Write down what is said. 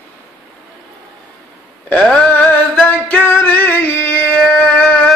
يا زكريا.